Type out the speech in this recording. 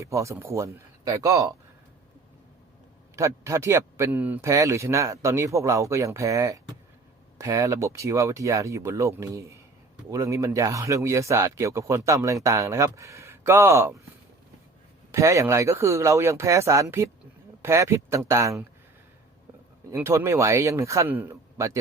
พอสมควร แต่ก็ ถ้าเทียบเป็นแพ้หรือชนะ ตอนนี้พวกเราก็ยังแพ้ระบบชีววิทยาที่อยู่บนโลกนี้ เรื่องนี้มันยาว เรื่องวิทยาศาสตร์เกี่ยวกับควอนตัมอะไรต่างๆนะครับ ก็ แพ้อย่างไรก็คือเรายังแพ้สารพิษ แพ้พิษต่างๆ ยังทนไม่ไหวยังถึงขั้นบาดเจ็บ